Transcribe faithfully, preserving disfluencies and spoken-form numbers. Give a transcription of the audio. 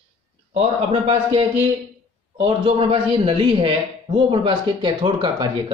और अपने पास क्या है कि और जो अपने पास ये नली है वो अपने पास के कैथोड का कार्य कर।